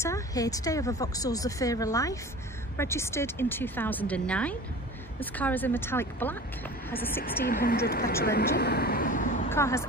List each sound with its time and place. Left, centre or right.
0.0 s speech: centre
7.4 s speech: left
9.5 s speech: centre